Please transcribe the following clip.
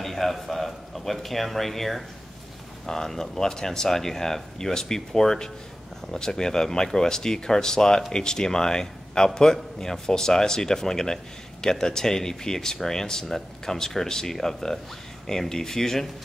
You have a webcam right here. On the left-hand side, you have USB port. Looks like we have a micro SD card slot, HDMI output, you know, full size. So you're definitely going to get the 1080p experience, and that comes courtesy of the AMD Fusion.